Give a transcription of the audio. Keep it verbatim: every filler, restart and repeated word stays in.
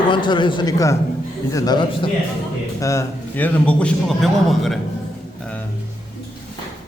관찰을 했으니까 이제 나갑시다. 아, 얘는 먹고 싶어가 배고파 그래. 아.